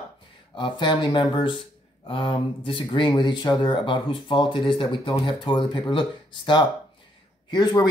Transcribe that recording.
Family members disagreeing with each other about whose fault it is that we don't have toilet paper. Look, stop. Here's where we